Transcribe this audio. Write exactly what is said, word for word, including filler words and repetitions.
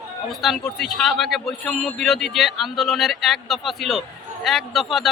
অবস্থান করছি শাহবাগে। বৈষম্য বিরোধী যে আন্দোলনের এক দফা ছিল, এক দফা।